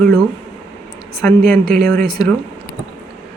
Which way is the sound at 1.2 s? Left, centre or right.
Centre.